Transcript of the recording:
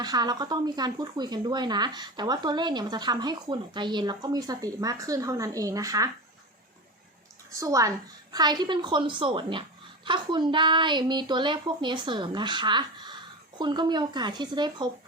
นะคะแล้วก็ต้องมีการพูดคุยกันด้วยนะ แต่ว่าตัวเลขเนี่ยมันจะทำให้คุณใจเย็นแล้วก็มีสติมากขึ้นเท่านั้นเองนะคะ ส่วนใครที่เป็นคนโสดเนี่ย ถ้าคุณได้มีตัวเลขพวกนี้เสริมนะคะ คุณก็มีโอกาสที่จะได้พบ